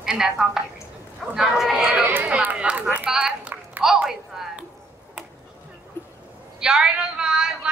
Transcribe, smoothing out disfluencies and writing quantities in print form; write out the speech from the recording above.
And that's on period. Not gonna my vibes always vibes. Y'all already know the vibes.